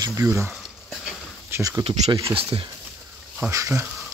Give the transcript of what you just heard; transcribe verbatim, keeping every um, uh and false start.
Biura. Ciężko tu przejść przez te chaszcze.